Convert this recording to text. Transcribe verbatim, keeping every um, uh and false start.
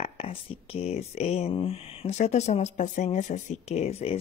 Así que es en, nosotros somos paceños, así que es, es.